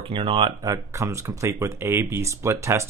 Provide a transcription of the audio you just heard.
Or not. Comes complete with A/B split test.